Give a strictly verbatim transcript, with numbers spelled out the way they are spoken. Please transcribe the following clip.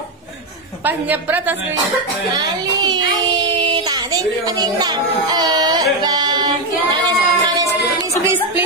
Pas nyepret tas Ali, tak ting, ting tang, eh, ba. Nangis, nangis, please, please, please.